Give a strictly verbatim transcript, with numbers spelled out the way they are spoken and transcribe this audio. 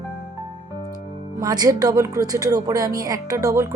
মাঝের ডবল ক্রোচেটের ওপরে আমি একটা ডবল।